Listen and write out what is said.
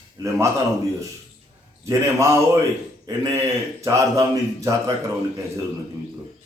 એટલે માતાનો દિવસ. જેને માં હોય એને ચાર ધામની જાત્રા કરવાની કંઈ જરૂર નથી મિત્રો.